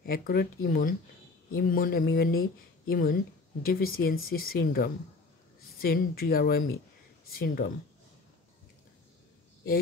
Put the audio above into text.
Acquired immune deficiency syndrome, syndrome.